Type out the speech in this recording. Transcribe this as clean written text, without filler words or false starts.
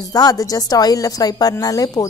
தான். அது ஜஸ்ட் ஆயிலில் ஃப்ரை பண்ணாலே போதும்.